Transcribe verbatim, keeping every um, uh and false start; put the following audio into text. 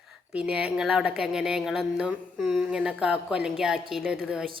പിന്നെ നിങ്ങളവിടെയൊക്കെ എങ്ങനെ? നിങ്ങളെന്നും ഇങ്ങനെ ആക്കുമോ, അല്ലെങ്കിൽ ആഴ്ചയിലൊരു ദിവസം?